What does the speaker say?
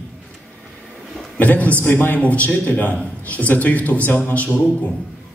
Ми деколи сприймаємо вчителя, що це той, хто взяв нашу руку.